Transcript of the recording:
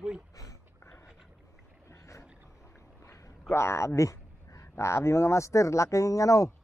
Grabe. Grabe mga master, laking ano.